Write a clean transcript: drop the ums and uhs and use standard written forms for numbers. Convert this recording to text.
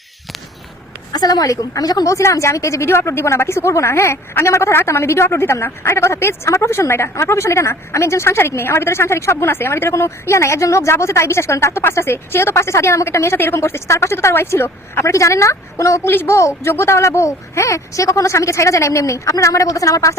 আসসালামু আলাইকুম। আমি যখন বলছিলাম যে আমি পেজে ভিডিও আপলোড দিব না বা কিছু করবো না, হ্যাঁ, আমি আমার কথা রাখতাম, আমি ভিডিও আপলোড দিতাম না। আরেকটা কথা, পেজ আমার প্রফেশন না, এটা আমার প্রফেশন এটা না। আমি একজন সাংসারিক মেয়ে, আমার ভিতরে সাংসারিক সব গুণ আছে, আমার ভিতরে কোনো ইয়া নাই। একজন লোক যা বলছে তাই বিশ্বাস করেন, তার তো পাস্ট আছে, সেও তো পাস্টে সাদিয়া নামক একটা মেয়ের সাথে এরকম করছে, তার পাশে তো তার ওয়াইফ ছিল। আপনারা কি জানেন না, কোনো পুলিশ বউ, যোগ্যতাওয়ালা বউ, হ্যাঁ, সে কখনো স্বামীকে ছাইড়া যায় না এমনি এমনি। আপনারা আমারে বলতেছেন আমার পাঁচটা।